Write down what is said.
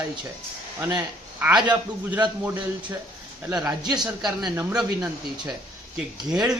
છે અને આ જ આપણું ગુજરાત મોડેલ છે. એટલે રાજ્ય સરકારને નમ્ર વિનંતી છે કે ઘેડ.